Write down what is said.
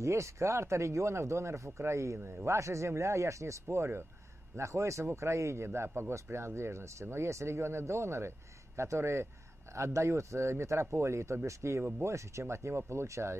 Есть карта регионов-доноров Украины. Ваша земля, я ж не спорю, находится в Украине, да, по госпринадлежности. Но есть регионы-доноры, которые отдают метрополии, то бишь Киеву, больше, чем от него получают.